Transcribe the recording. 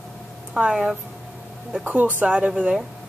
I have the cool side over there.